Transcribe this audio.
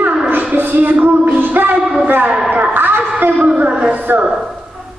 Ще си изгубиш, дай подаръка, аз ще го занеса.